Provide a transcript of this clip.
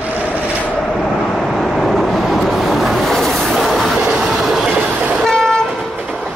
(no speech)